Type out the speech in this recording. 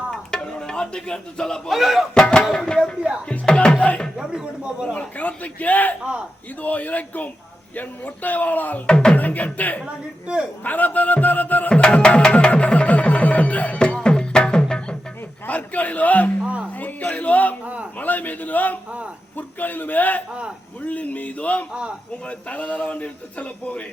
என்னுடைய நாட்டுக்கு எடுத்து செல்ல போகிறேன். எப்படி எப்படியா? கிஷ்கிந்தை எப்படி கொண்டு போக போறோம்? உங்கள் கரத்துக்கு இதோ இறக்கும் என் மொட்டை வாளால் இறங்கிட்டு விலங்கிட்டு தர தர தர தர தர தர தர தர தர தர என்று கற்களிலும் முட்களிலும் மலை மீதிலும் புற்களிலுமே முள்ளின் மீதும் உங்களை தர தர வந்து எடுத்து செல்ல போகிறேன்.